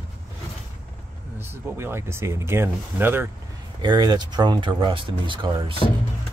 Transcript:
This is what we like to see. And again, another area that's prone to rust in these cars.